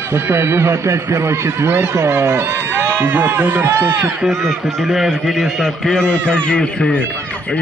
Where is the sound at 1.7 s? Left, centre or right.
Right.